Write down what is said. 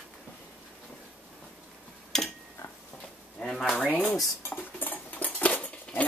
And my rings. And